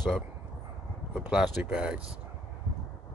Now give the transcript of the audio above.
Up the plastic bags.